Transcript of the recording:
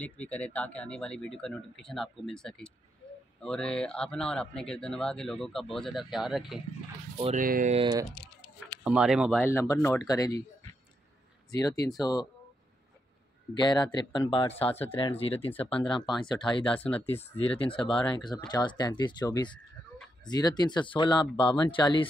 Click भी करें ताकि आने वाली वीडियो का नोटिफिकेशन आपको मिल सके। और अपना और अपने गिरदोनवाह के लोगों का बहुत ज़्यादा ख्याल रखें। और हमारे mobile number note करें जी, 0311 5362763, 0315 528 1029, 0312 150 3324, 0316 5240।